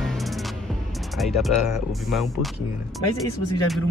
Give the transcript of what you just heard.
Aí dá pra ouvir mais um pouquinho, né? Mas é isso, vocês já viram.